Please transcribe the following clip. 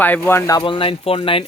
519949।